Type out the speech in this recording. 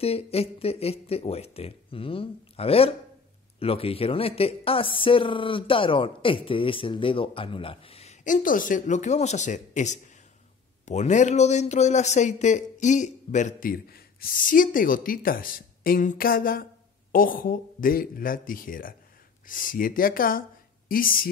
Este, este o este. A ver, lo que dijeron este, acertaron. Este es el dedo anular. Entonces, lo que vamos a hacer es ponerlo dentro del aceite y vertir 7 gotitas en cada ojo de la tijera. 7 acá y 7.